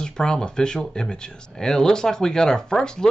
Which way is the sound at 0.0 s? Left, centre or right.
Left.